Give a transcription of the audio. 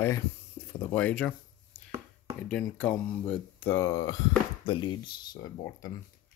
For the Voyager. It didn't come with the leads, so I bought them.